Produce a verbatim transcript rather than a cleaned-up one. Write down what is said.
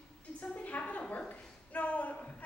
Did something happen at work? No.